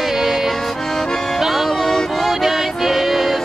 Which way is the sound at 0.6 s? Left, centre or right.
Centre.